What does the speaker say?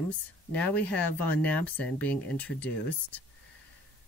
Now we have von Namtzen being introduced.